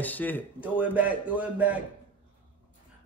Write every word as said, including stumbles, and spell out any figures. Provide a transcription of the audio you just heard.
Shit. Do it back, do it back.